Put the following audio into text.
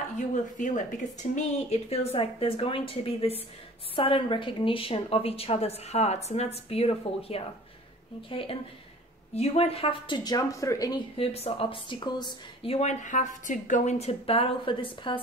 You will feel it, because to me, it feels like there's going to be this sudden recognition of each other's hearts, and that's beautiful here. Okay, and you won't have to jump through any hoops or obstacles. You won't have to go into battle for this person.